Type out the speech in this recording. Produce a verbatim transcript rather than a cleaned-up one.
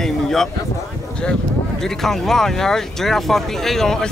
New York. Diddy Kong Grind, you heard? J F R P A on.